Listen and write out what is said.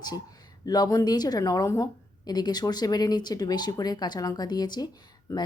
লবণ দিয়েছি, ওটা নরম হোক। এদিকে সর্ষে বেড়ে নিচ্ছি, একটু বেশি করে কাঁচা লঙ্কা দিয়েছি।